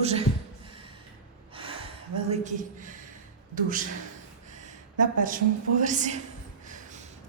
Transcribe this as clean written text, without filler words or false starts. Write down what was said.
Дуже великий душ на першому поверсі.